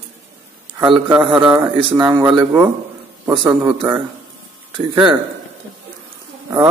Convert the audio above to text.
हल्का हरा इस नाम वाले को पसंद होता है, ठीक है।